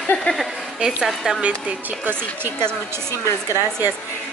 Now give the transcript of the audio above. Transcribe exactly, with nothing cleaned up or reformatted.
Exactamente, chicos y chicas, muchísimas gracias.